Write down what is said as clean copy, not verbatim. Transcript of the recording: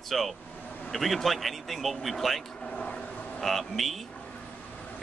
So, if we could plank anything, what would we plank? Me?